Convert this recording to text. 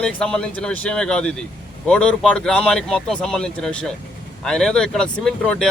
సంబంధించిన విషయమే కాదు, ఇది కోడూరుపాడు గ్రామానికి మొత్తం సంబంధించిన విషయం. ఆయన ఏదో ఇక్కడ సిమెంట్ రోడ్డు.